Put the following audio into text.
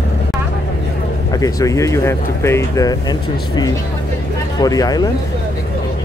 Okay, so here you have to pay the entrance fee for the island.